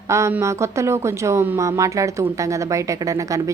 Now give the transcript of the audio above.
కొత్తలో కొంచెం మాట్లాడుతూ ఉంటాం కదా బయట ఎక్కడైనా.